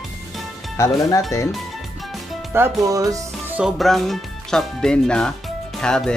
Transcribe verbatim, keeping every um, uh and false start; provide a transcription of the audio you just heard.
Halo lang natin. Tapos, sobrang chop din na cabbage.